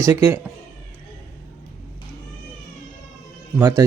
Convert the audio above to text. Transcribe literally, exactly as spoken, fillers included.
શકે. માતા.